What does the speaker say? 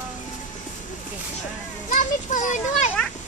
เก่งมาก เรามีปืนด้วย